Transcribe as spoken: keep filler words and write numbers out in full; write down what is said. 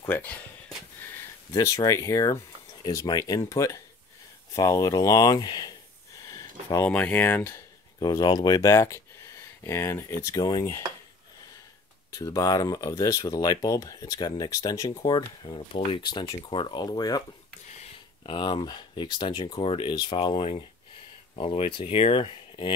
Quick. This right here is my input. Follow it along. Follow my hand. Goes all the way back. And it's going to the bottom of this with a light bulb. It's got an extension cord. I'm gonna pull the extension cord all the way up. Um, the extension cord is following all the way to here.